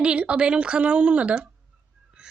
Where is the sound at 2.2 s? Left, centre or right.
Centre.